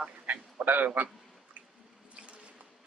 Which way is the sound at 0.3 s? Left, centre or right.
Right.